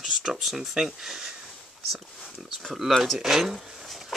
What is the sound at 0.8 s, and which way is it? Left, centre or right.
Speech, centre.